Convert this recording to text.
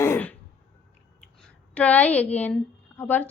Try again, আবার।